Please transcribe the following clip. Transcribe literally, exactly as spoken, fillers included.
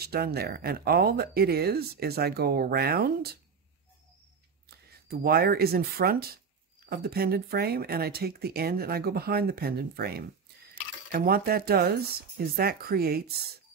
Done there. And all that it is, is I go around, the wire is in front of the pendant frame, and I take the end and I go behind the pendant frame. And what that does is that creates